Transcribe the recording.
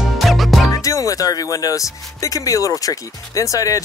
When you're dealing with RV windows, they can be a little tricky. The inside edge